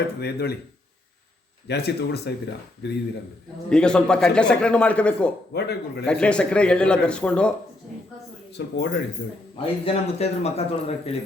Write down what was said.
ಆಯ್ತದೆ, ಎದ್ದೊಳಿ. ಜಾಸ್ತಿ ತಗೊಳಿಸ್ತಾ ಇದ್ದೀರಾ, ಬಿದ್ದಿದ್ದೀರಾ ಆಮೇಲೆ. ಈಗ ಸ್ವಲ್ಪ ಕಡಲೆ ಸಕ್ಕರೆನೂ ಮಾಡ್ಕೋಬೇಕು. ಓಡಾಡಿ ಗುರುಗಳೇ. ಕಡಲೆ ಸಕ್ಕರೆ ಎಳ್ಳೆಲ್ಲ ಬೆರೆಸ್ಕೊಂಡು. ಸ್ವಲ್ಪ ಓಡಾಡಿ, ಎದ್ದೊಳಿ. ಐದು ಜನ ಮುತ್ತೈದ್ರ ಮಕ್ಕ ತೊಳೆದ್ರ ಕೇಳಿ.